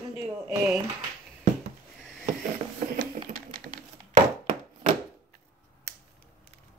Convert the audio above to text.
I'm gonna do a